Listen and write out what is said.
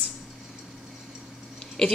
If